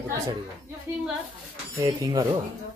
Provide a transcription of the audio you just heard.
पछाडिको। यो फिङ्गर। ए, फिङ्गर हो।